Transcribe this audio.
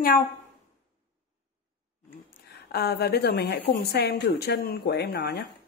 Nhau. Và bây giờ mình hãy cùng xem thử chân của em nó nhé.